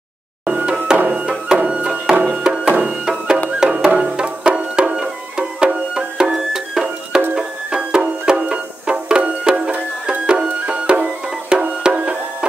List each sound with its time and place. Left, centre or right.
0.7 s music: right
2.9 s music: centre